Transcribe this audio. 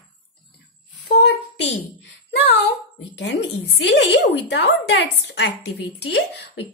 40. Now we can easily, without that activity, we